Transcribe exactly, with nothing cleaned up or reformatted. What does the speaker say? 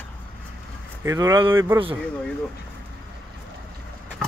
Idu radovi brzo. Idu, idu.